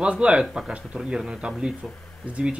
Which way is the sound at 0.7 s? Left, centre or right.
Right.